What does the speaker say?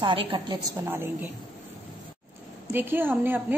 सारे कटलेट्स बना लेंगे। देखिए हमने अपने